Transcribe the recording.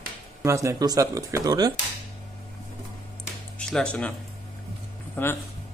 Nimasini ham ko'rsatib o'tib ketaveray. Ishlashini. Masalan.